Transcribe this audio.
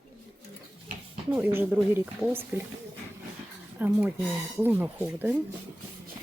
Ну і вже другий рік поспіль модні луноходи.